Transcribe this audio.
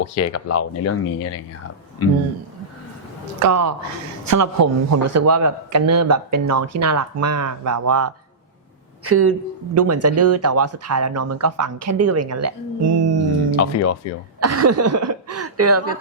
เคกับเราในเรื่องนี้อะไรอย่างเงี้ยครับ ก็สำหรับผมผมรู้สึกว่าแบบกันเนอร์แบบเป็นน้องที่น่ารักมากแบบว่า คือดูเหมือนจะดื้อแต่ว่าสุดท้ายแล้วน้องมันก็ฟังแค่ดื้อไปงั้นแหละ เอา feel เอา feel ดื้อ